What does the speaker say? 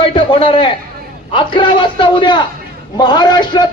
बैठक होणार आहे 11 वाजता उद्या महाराष्ट्रात.